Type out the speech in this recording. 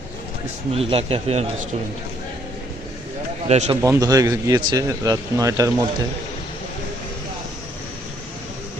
Bismillah cafe and restaurant, প্রায় সব বন্ধ হয়ে গিয়েছে রাত 9টার মধ্যে।